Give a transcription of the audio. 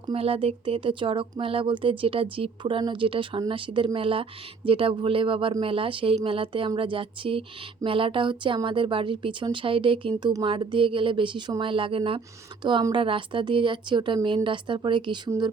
মেলা দেখতে। তো চড়ক মেলা বলতে যেটা জিভ ফুরানো, যেটা সন্ন্যাসীদের মেলা, যেটা ভোলে বাবার মেলা, সেই মেলাতে আমরা যাচ্ছি। মেলাটা হচ্ছে আমাদের বাড়ির পিছন সাইডে, কিন্তু মাঠ দিয়ে গেলে বেশি সময় লাগে না। তো আমরা রাস্তা দিয়ে যাচ্ছি, ওটা মেন রাস্তার পরে কি সুন্দর।